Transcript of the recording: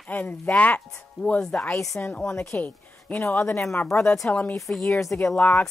And that was the icing on the cake. You know, other than my brother telling me for years to get locks.